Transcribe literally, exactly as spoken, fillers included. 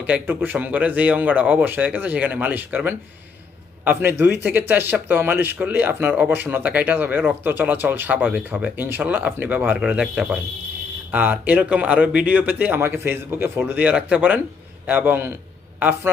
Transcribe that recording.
একটু কুসুম করে যেই অঙ্গটা অবশ হয়ে গেছে সেখানে মালিশ করবেন। আপনি দুই থেকে চার সপ্তাহ মালিশ করলেই আপনার অবসন্নতা কাইটা যাবে, রক্ত চলাচল স্বাভাবিক হবে ইনশাল্লাহ। আপনি ব্যবহার করে দেখতে পারেন। আর এরকম আরও ভিডিও পেতে আমাকে ফেসবুকে ফলো দিয়ে রাখতে পারেন এবং আপনার।